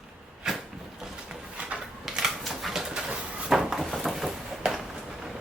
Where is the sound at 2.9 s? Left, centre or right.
Centre.